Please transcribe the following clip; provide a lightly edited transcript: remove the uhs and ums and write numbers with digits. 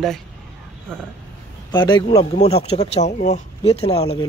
Đây. Và đây cũng là một cái môn học cho các cháu, đúng không? Biết thế nào là về.